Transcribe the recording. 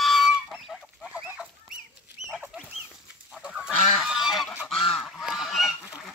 (no speech)